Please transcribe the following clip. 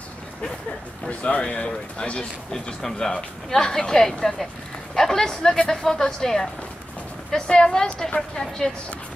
Sorry, it just comes out. Okay, it's okay. Please look at the photos there. The sailors that were captured.